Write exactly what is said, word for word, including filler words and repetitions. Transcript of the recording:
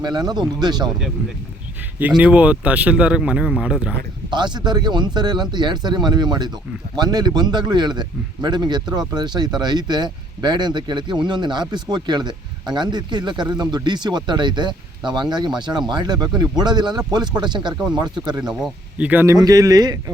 ಮೇಲೆ ಅನ್ನೋದು ಒಂದು ಉದ್ದೇಶ ಅವ್ರದ್ದು. ಈಗ ನೀವು ತಹಶೀಲ್ದಾರ್ಗೆ ಮನವಿ ಮಾಡಿದ್ರ? ತಹಸೀಲ್ದಾರ್ಗೆ ಒಂದ್ಸರಿ ಇಲ್ಲ ಅಂತ ಎರಡು ಸರಿ ಮನವಿ ಮಾಡಿದ್ದು. ಮೊನ್ನೆಲಿ ಬಂದಾಗ್ಲೂ ಹೇಳಿದೆ, ಮೇಡಮ್ ಹಿಂಗೆ ಎತ್ತರ ಪ್ರದೇಶ ಈ ಥರ ಐತೆ ಬೇಡ ಅಂತ ಕೇಳಿದ್ಕೆ ಒಂದೊಂದಿನ ಆಫೀಸ್ಗೆ ಹೋಗಿ ಕೇಳಿದೆ. ಹಂಗೆ ಅಂದಿದ್ಕೆ ಇಲ್ಲ ಕರ್ರಿ, ನಮ್ಮದು ಡಿ ಸಿ ಒತ್ತಡ ಐತೆ, ನಾವು ಹಂಗಾಗಿ ಮಶಾಣ ಮಾಡಲೇಬೇಕು, ನೀವು ಬಿಡೋದಿಲ್ಲ ಅಂದರೆ ಪೊಲೀಸ್ ಪ್ರೊಟೆಕ್ಷನ್ ಕರ್ಕೊಂಡು ಮಾಡಿಸ್ತೀವಿ ಕರ್ರಿ ನಾವು. ಈಗ ನಿಮಗೆ ಇಲ್ಲಿ.